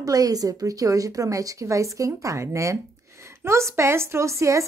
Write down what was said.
Blazer, porque hoje promete que vai esquentar, né? Nos pés trouxe essa